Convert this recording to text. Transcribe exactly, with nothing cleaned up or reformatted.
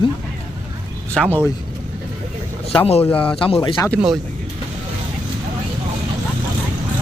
Sáu mươi, sáu mươi, sáu mươi, bảy sáu, chín mươi.